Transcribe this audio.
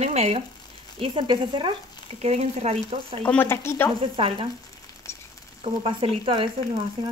En medio y se empieza a cerrar, que queden encerraditos ahí. Como taquito. No se salgan. Como pastelito a veces lo hacen.